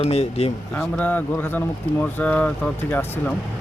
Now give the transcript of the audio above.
আমরা গোর্খা জনমুক্তি মোর্চা তরফ থেকে আসছিলাম।